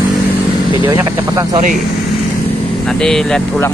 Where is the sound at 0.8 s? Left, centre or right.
Centre.